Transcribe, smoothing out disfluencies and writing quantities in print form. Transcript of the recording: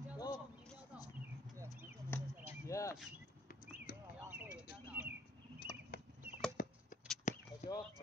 Yes。好球。